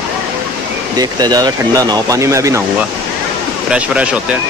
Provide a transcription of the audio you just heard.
देखते हैं ज़्यादा ठंडा ना हो पानी, मैं भी नहाऊंगा, फ्रेश फ्रेश होते हैं।